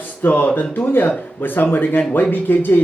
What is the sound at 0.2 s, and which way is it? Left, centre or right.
A man's voice, left.